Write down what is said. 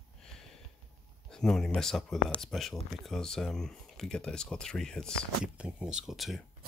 I normally mess up with that special because I forget that it's got 3 hits. I keep thinking it's got 2.